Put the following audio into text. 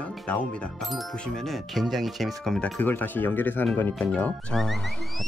나옵니다. 한번 보시면은 굉장히 재밌을 겁니다. 그걸 다시 연결해서 하는 거니까요. 자,